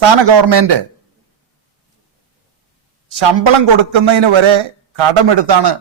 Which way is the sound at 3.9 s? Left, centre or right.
Right.